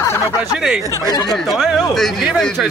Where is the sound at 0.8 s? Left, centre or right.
Right.